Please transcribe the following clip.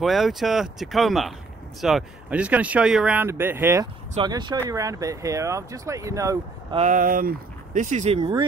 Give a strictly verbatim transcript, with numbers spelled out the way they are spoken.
Toyota Tacoma. So I'm just gonna show you around a bit here. So I'm gonna show you around a bit here. I'll just let you know, um, this is in really